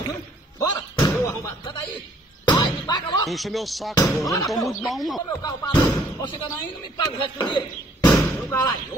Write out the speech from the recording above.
Bora, seu arrombado, sai daí. Vai, me paga logo. Enche meu saco, eu não tô muito bom, não. Meu carro parado. Ó, chegando aí, não me paga o resto do dinheiro. Meu caralho.